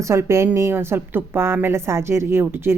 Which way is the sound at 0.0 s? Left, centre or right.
Right.